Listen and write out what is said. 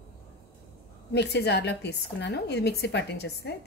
Mixie జార్లోకి తీసుకున్నాను. ఇది మిక్సీ పట్టించేస్తే.